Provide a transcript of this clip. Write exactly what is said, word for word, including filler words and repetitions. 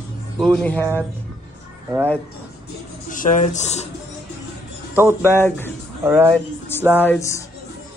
Uni hat, alright, shirts, tote bag, alright, slides.